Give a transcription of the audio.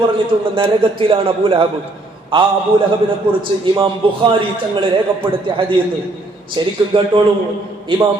പറഞ്ഞിട്ടുണ്ട് നരകത്തിലാണ് അബൂലഹബ്. ആ അബൂലഹബിനെ കുറിച്ച് ഇമാം ബുഖാരി തങ്ങൾ രേഖപ്പെടുത്തിയ ഹദീസ് ശരിക്കും കേട്ടോളൂ. ഇമാം